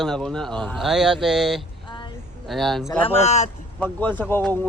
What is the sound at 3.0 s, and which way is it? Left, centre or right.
Speech, centre.